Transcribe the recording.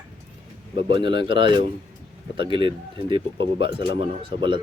Baba nyo lang yung karayom, patagilid, hindi po pababa sa laman, no, sa balat.